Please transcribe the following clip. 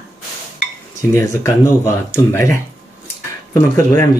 今天是干豆腐炖白菜，不能和昨天比。